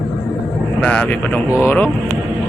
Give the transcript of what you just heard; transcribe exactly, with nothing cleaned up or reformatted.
Grabe pa tong guro.